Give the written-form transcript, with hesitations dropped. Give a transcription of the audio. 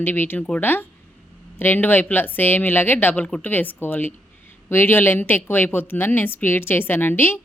వీటిని కూడా రెండు వైపులా సేమ్ ఇలాగే డబుల్ కుట్టు వేసుకోవాలి. వీడియో లెంత్ ఎక్కువైపోతుందని నేను స్పీడ్ చేశానండి.